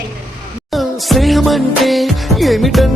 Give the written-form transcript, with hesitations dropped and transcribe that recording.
స్నేహమంటే ఏమిటంటే.